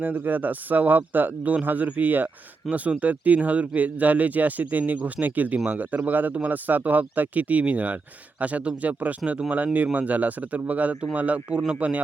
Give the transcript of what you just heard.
आता सहावा हप्ता 2000 रुपये नसून तर 3000 रुपये झाल्याचे असे त्यांनी घोषणा केली ती मागं. तर बघा, आता तुम्हाला सातवा हप्ता किती मिळणार अशा तुमचा प्रश्न तुम्हाला निर्माण झाला असेल. तर बघा, आता तुम्हाला पूर्णपणे.